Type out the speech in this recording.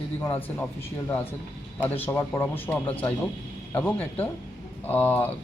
প্রতিনিধিগণ আছেন, অফিসিয়ালরা আছেন, তাদের সবার পরামর্শ আমরা চাইব এবং একটা।